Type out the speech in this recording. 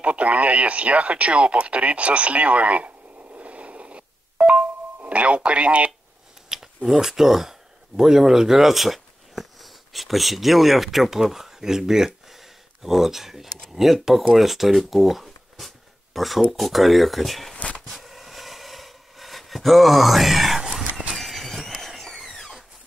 Опыт у меня есть. Я хочу его повторить со сливами. Для укоренения. Ну что, будем разбираться. Посидел я в теплом избе. Вот. Нет покоя старику. Пошел кукарекать. Ой.